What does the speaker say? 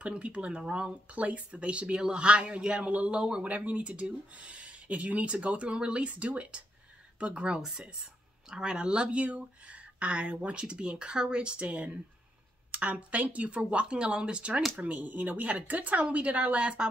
Putting people in the wrong place that they should be a little higher and you had them a little lower, whatever you need to do. If you need to go through and release, do it. But grow, sis. All right, I love you. I want you to be encouraged, and thank you for walking along this journey for me. You know, we had a good time when we did our last Bible